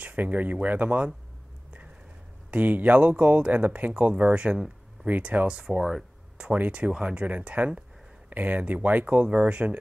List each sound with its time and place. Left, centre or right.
0.0 s speech: right
2.5 s speech: right
5.5 s speech: centre
6.5 s speech: right